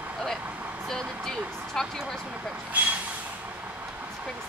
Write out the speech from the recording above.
Okay, so the do's. Talk to your horse when approaching. It's pretty